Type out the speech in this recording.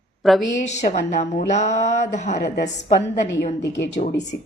ಪ್ರವೇಶವನ್ನು ಮೂಲಾಧಾರದ ಸ್ಪಂದನೆಯೊಂದಿಗೆ ಜೋಡಿಸಿ.